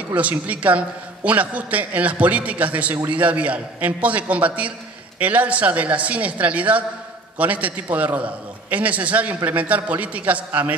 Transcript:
Vehículos implican un ajuste en las políticas de seguridad vial en pos de combatir el alza de la siniestralidad con este tipo de rodado. Es necesario implementar políticas a medida.